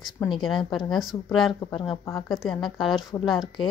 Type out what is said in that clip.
Mix பண்ணிக்கிறேன். பாருங்கள், சூப்பராக இருக்குது பாருங்கள், பார்க்கறதுக்கு நல்லா கலர்ஃபுல்லாக இருக்குது.